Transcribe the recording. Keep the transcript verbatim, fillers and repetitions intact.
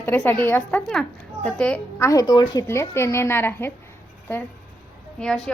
यात्रेसाठी असतात ना, तर ते आहेत ओळखीतले, ते नेणार आहेत. तर हे अशी.